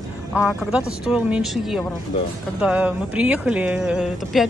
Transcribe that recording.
А когда-то стоил меньше евро. Да. Когда мы приехали, это 5